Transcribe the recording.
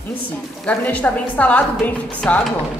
em si. O gabinete está bem instalado, bem fixado, ó.